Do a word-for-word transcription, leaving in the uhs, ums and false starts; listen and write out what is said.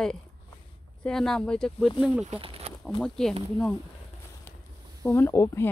แช่น้ำไว้จักบึดนึงแล้วก็เอามาแกงพี่น้อง เพราะมันอบแห้ง